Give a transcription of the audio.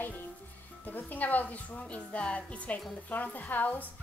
The good thing about this room is that it's like on the front of the house.